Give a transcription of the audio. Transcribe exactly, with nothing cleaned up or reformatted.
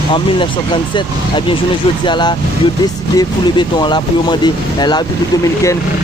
En mil nèf san tranntsèt, eh bien, jounen jodi a la, yo décidé pour le béton là, pour demander la République dominicaine.